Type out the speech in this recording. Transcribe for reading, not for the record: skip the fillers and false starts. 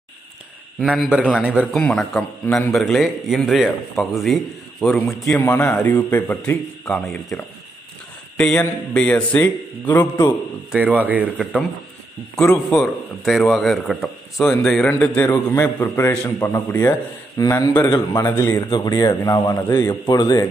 நண்பர்கள் அனைவருக்கும் வணக்கம். நண்பர்களே, இன்றைய பகுதி ஒரு முக்கியமான அறிவிப்பை பற்றி காண இருக்கிறோம். TNPSC group 2 தேர்வாக இருக்கட்டும், குரூப் 4 தேர்வாக இருக்கட்டும், ஸோ இந்த இரண்டு தேர்வுக்குமே ப்ரிப்பரேஷன் பண்ணக்கூடிய நண்பர்கள் மனதில் இருக்கக்கூடிய வினாவானது எப்பொழுது